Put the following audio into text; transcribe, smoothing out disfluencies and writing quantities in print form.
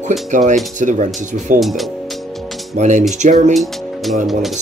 Quick guide to the Renters Reform Bill. My name is Jeremy and I am one of the